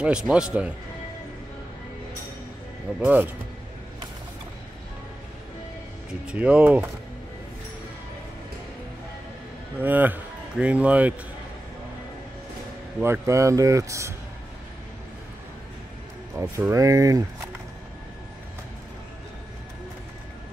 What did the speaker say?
Nice Mustang. Not bad. GTO. Green light. Black Bandits. All terrain.